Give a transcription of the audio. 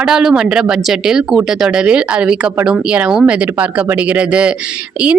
நாடாளுமன்ற பட்ஜெட்டில் கூட்டத்தொடரில் அறிவிக்கப்படும் எனவும் எதிர்பார்க்கப்படுகிறது.